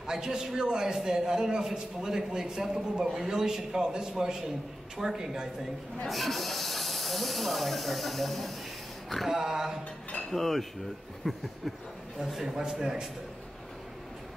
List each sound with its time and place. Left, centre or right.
0.0 s a man's voice: centre
6.0 s speech: centre
9.3 s a man's voice: centre
10.3 s speech: centre
12.4 s a man's voice: centre